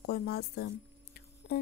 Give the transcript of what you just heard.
Qoymazdım.